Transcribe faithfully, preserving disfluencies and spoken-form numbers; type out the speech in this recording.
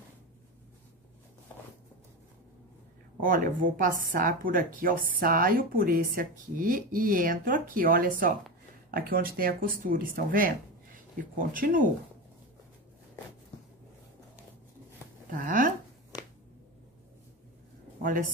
Olha, eu vou passar por aqui, ó, saio por esse aqui e entro aqui, olha só. Aqui onde tem a costura, estão vendo? E continuo. Tá? Olha.